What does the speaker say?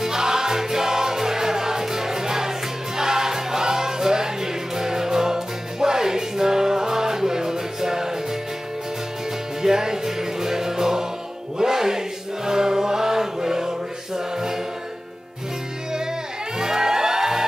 I go where I feel best at home. But you will always know I will return. Yeah, you will always know I will return. Yeah.